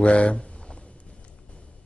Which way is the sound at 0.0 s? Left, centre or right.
Left.